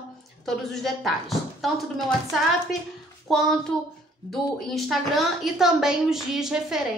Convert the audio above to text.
Todos os detalhes, tanto do meu WhatsApp quanto do Instagram e também os dias referentes.